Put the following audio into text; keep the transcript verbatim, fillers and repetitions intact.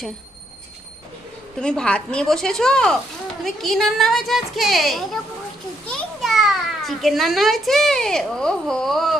তুমি ভাত নিয়ে বসেছো? তুমি কি রান্না হয়েছে আজকে? চিকেন রান্না হয়েছে? ওহো।